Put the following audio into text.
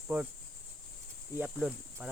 Export, i-upload para.